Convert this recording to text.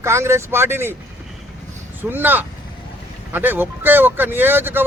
కాంగ్రెస్ పార్టీని సున్నా అంటే ఒకే ఒక్క నియోజకవర్గ.